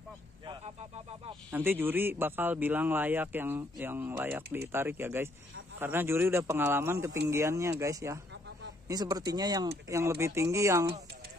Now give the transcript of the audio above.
Nanti juri bakal bilang layak yang layak ditarik ya guys. Karena juri udah pengalaman ketinggiannya guys ya. Ini sepertinya yang lebih tinggi yang.